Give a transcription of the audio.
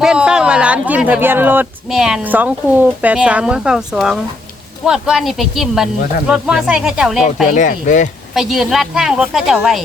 เพ่นฟังว่าหลานจิ้มทะเบียนรถ แมน สองคู่83ก็เข้าสอง งวดก้อนนี่ไปจิ้มมันรถมอไซค์เขาเจ้าแล่นไป เทื่อแรก สิ เด้ ไปยืนลัดทางรถเขาเจ้าไว้